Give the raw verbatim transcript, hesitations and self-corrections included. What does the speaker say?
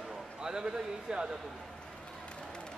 आजा बेटा, यहीं से आजा तुम।